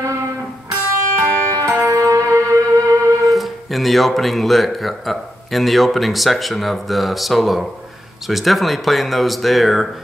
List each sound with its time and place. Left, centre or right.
1.1 s music: right
3.3 s speech: centre